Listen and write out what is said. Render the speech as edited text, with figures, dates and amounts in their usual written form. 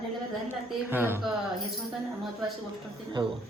Delivery झाली ना, ते बी एक हेच होतं ना, महत्वाची गोष्ट होती ना. हो.